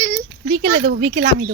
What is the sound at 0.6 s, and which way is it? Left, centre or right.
Speech, right.